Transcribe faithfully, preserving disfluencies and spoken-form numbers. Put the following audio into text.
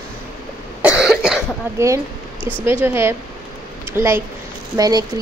Again इसमें जो है लाइक मैंने।